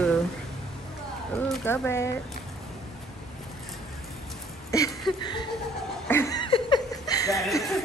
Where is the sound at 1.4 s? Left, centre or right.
Centre.